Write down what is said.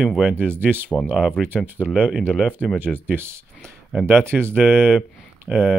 Vein is this one. I have written to the left in the left image is this, and that is the